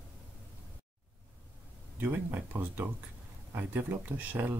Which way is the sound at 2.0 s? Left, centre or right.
Right.